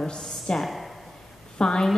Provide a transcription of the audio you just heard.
Step. Find